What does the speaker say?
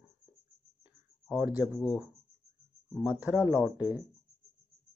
और जब वो मथुरा लौटे।